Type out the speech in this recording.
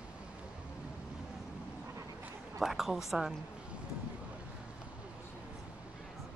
Black hole sun.